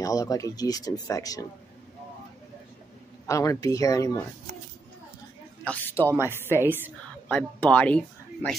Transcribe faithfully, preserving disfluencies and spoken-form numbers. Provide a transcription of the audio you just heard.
I look like a yeast infection. I don't want to be here anymore. Y'all stole my face, my body, my